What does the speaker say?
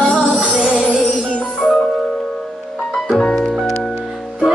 Face.